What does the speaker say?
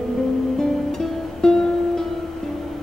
(no speech)